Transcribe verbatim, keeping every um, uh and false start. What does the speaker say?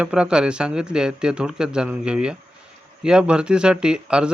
प्रकारे सांगितले आहे ते थोडक्यात जाणून घेऊया. या भरतीसाठी अर्ज.